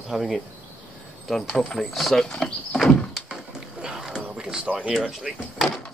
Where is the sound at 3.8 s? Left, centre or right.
Centre.